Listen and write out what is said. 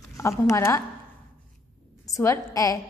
अब हमारा स्वर ए।